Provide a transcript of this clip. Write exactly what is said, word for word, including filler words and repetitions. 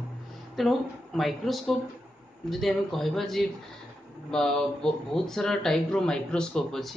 ତେଣୁ ମାଇକ୍ରୋସ୍କୋପ୍ ଯଦି ଆମେ କହିବା ଯେ ବହୁତ ସାରା ଟାଇପ୍ର ମାଇକ୍ରୋସ୍କୋପ୍ ଅଛି।